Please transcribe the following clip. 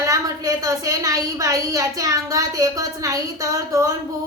म्हटले, तसे नाही बाई, याच्या अंगात एकच नाही तर दोन भूत.